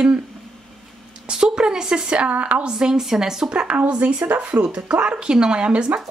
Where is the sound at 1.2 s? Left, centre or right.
Right.